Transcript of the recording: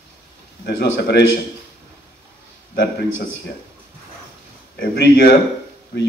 There's no separation. That brings us here. Every year, we